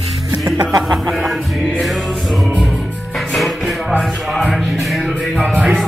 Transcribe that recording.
Filho do grande eu sou, você faz parte dentro de cada.